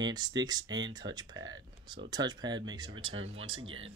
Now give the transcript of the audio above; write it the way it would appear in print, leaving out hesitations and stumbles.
And sticks and touchpad. So touchpad makes a return once again.